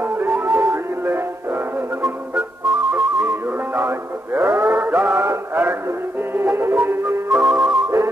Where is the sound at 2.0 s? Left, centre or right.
Centre; by 7.3 s right.